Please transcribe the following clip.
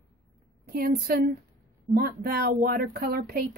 Canson Montval watercolor paper.